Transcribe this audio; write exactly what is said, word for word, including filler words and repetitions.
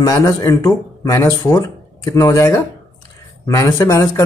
Minus into minus four कितना हो जाएगा, माइनस से माइनस कर।